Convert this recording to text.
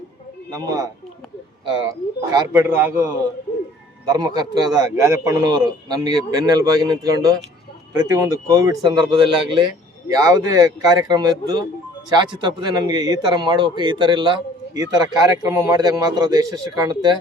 ನಮ್ಮ ಕಾರ್ಪೊರೇಟರ್ ಹಾಗೂ ಧರ್ಮಕರ್ತರಾದ ಗಾದೆಪ್ಪಣ್ಣನವರು ನಮಗೆ ಬೆನ್ನೆಲುಬಾಗಿ ನಿಂತ್ಕೊಂಡು ಪ್ರತಿಯೊಂದು ಕೋವಿಡ್ ಸಂದರ್ಭದಲ್ಲಾಗಲಿ ಯಾವುದೇ ಕಾರ್ಯಕ್ರಮ ಇದ್ದು ಚಾಚು ತಪ್ಪದೆ ನಮಗೆ ಈ ಥರ ಮಾಡಬೇಕು, ಈ ಥರ ಇಲ್ಲ, ಈ ಥರ ಕಾರ್ಯಕ್ರಮ ಮಾಡಿದಾಗ ಮಾತ್ರ ಅದು ಯಶಸ್ಸು ಕಾಣುತ್ತೆ.